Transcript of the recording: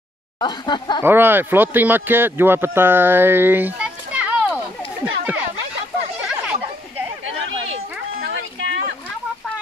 Alright, floating market jual petai.